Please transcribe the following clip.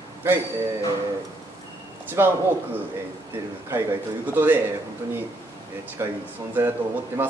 はい、一番多く行ってる海外ということで、本当に近い存在だと思ってま